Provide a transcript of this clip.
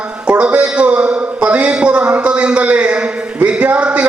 ಕೊಡಬೇಕು. ಪದವಿ ಪೂರ್ವ ಹಂತದಿಂದಲೇ ವಿದ್ಯಾರ್ಥಿಗಳ.